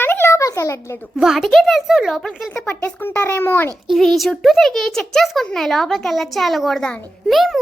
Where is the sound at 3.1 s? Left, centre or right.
Left.